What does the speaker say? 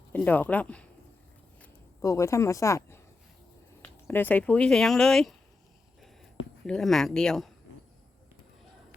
เป็นดอกแล้ว ปลูกไปธรรมชาติ บ่ได้ใส่ปุ๋ยใส่หยังเลย เหลือหมากเดียว